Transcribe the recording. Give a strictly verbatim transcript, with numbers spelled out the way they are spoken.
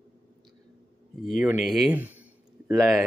Uni. Le.